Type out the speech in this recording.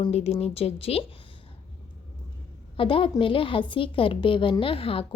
ಹಾಕ್ಕೊಂಡಿದ್ದೀನಿ ಜಜ್ಜಿ. ಅದಾದಮೇಲೆ ಹಸಿ ಕರಿಬೇವನ್ನು.